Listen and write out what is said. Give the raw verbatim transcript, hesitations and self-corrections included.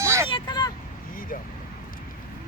Mami yakala. İyiydi ama.